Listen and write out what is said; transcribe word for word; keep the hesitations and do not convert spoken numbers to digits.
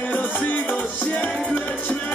Pero sigo siendo el.